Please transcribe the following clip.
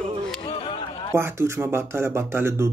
Quarta e última batalha, a batalha do